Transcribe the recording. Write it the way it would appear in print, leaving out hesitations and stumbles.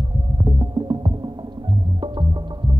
(no speech)